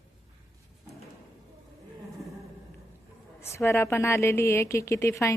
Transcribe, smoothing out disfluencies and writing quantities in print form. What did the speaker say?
स्वरा पण आलेली आहे की किती फाईन.